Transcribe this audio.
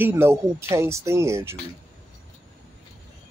He know who can't stand you.